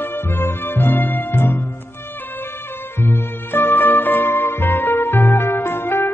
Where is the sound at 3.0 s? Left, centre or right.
Left.